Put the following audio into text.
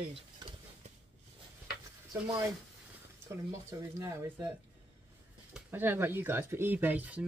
So my kind of motto is now is that, I don't know about you guys, but eBay for